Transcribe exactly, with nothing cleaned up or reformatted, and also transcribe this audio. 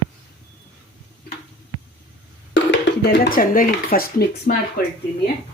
ಇದೆಲ್ಲ ಚೆಂದಾಗಿ first mix ಮಾಡ್ಕೊಳ್ತೀನಿ.